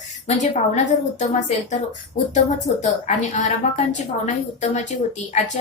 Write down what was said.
म्हणजे भावना जर उत्तम असेल तर उत्तमच होतं. आणि रमाकांतची भावना ही उत्तमाची होती. आजच्या.